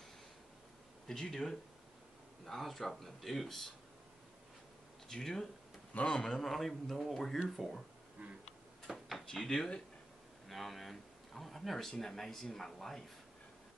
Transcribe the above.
Did you do it? No, I was dropping the deuce. Did you do it? No, man, I don't even know what we're here for. Did you do it? No, man. I've never seen that magazine in my life.